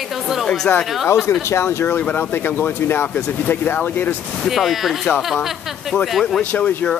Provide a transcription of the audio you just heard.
Those little ones, you know? I was going to challenge you earlier, but I don't think I'm going to now, because if you take the alligators, you're probably pretty tough, huh? Well, like, what show is your